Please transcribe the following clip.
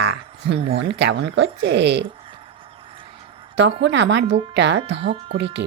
মন কেমন করছে? তখন আমার বুকটা ধক করে।